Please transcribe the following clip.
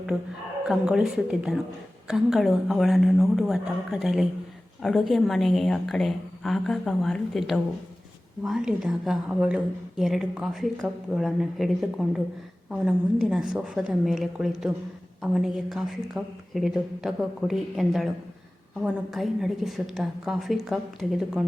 ಕಂಗೊಳಿಸುತ್ತಿದ್ದನು. ಕಂಗಳು ಅವಳನ್ನು ನೋಡುವ ತವಕದಲ್ಲಿ ಅಡುಗೆ ಮನೆಯ ಕಡೆ ಆಗಾಗ ವಾಲುತ್ತಿದ್ದವು. ವಾಲಿದಾಗ ಅವಳು ಎರಡು ಕಾಫಿ ಕಪ್ಗಳನ್ನು ಹಿಡಿದುಕೊಂಡು ಅವನ ಮುಂದಿನ ಸೋಫಾದ ಮೇಲೆ ಕುಳಿತು ಅವನಿಗೆ ಕಾಫಿ ಕಪ್ ಹಿಡಿದು ತಗೋ ಕುಡಿ ಎಂದಳು. ಅವನು ಕೈ ನಡುಗಿಸುತ್ತಾ ಕಾಫಿ ಕಪ್ ತೆಗೆದುಕೊಂಡು.